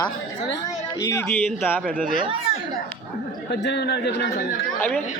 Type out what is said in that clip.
ఇది ఎంత పెద్దది? 18.5 చెప్పినాం సార్. అవి?